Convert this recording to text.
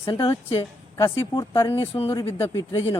Centre হচ্ছে কাশীপুর তারিণী সুন্দরী বিদ্যাপীঠ, রেজিনগর।